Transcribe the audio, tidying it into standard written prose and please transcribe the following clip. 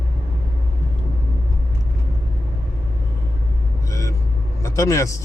Natomiast